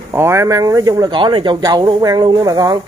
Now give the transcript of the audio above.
Em ăn nói chung là cỏ này chầu chầu nó cũng ăn luôn nha bà con.